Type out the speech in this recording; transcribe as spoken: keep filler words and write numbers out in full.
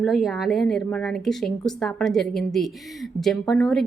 ఈ ఆలయ నిర్మాణానికి శంకుస్థాపన జరిగింది. జంపనూరి.